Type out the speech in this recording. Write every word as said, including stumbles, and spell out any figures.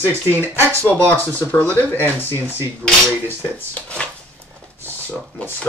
sixteen Expo Box of Superlative and C N C Greatest Hits. So we'll start.